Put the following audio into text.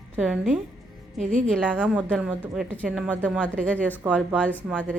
చూడండి, ఇది ఇలాగా ముద్దలు ముద్ద చిన్న ముద్ద మాదిరిగా చేసుకోవాలి, బాల్స్ మాదిరిగా.